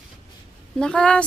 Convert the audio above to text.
Naka